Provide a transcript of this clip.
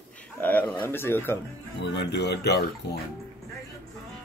All right, hold on. Let me see what color. We're gonna do a dark one.